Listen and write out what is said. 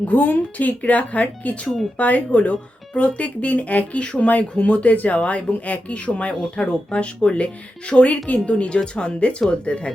ঘুম ঠিক রাখার কিছু উপায় হলো প্রত্যেক দিন একই সময় ঘুমোতে যাওয়া এবং একই সময় ওঠার অভ্যাস করলে শরীর কিন্তু নিজ ছন্দে চলতে থাকে।